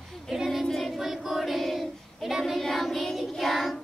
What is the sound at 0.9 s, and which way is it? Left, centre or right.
Child singing, centre.